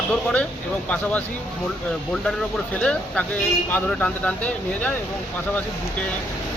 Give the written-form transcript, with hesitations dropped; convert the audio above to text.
মারধর করে এবং পাশাপাশি বোল্ডারের ওপরে ফেলে তাকে পা ধরে টানতে টানতে নিয়ে যায় এবং পাশাপাশি বুকে।